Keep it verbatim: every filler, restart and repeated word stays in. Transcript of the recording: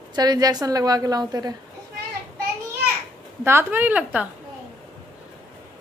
चल इंजेक्शन लगवा के लाऊं तेरे। इसमें लगता नहीं है। दांत में नहीं लगता? नहीं।